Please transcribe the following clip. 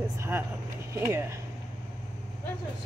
It's hot up in here.